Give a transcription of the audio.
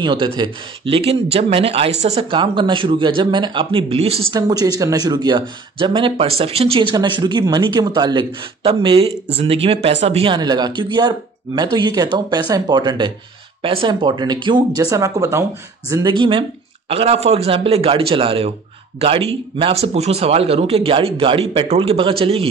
होते थे। लेकिन जब मैंने आहिस्ता से काम करना शुरू किया, जब मैंने अपनी बिलीफ सिस्टम को चेंज करना शुरू किया, जब मैंने परसेप्शन चेंज करना शुरू की मनी के मुतालिक, तब मेरी ज़िंदगी में पैसा भी आने लगा। क्योंकि यार मैं तो ये कहता हूँ पैसा इंपॉर्टेंट है, पैसा इंपॉर्टेंट है। क्यों? जैसा मैं आपको बताऊँ, ज़िंदगी में अगर आप फॉर एग्जाम्पल एक गाड़ी चला रहे हो, गाड़ी, मैं आपसे पूछूं, सवाल करूं कि गाड़ी पेट्रोल के बगैर चलेगी?